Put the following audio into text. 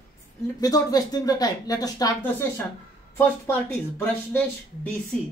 Without wasting the time, let us start the session. First part is brushless DC.